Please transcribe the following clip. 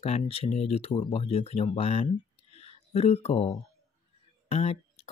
កាន់ Channel YouTube របស់យើងខ្ញុំបាន ឬក៏អាច។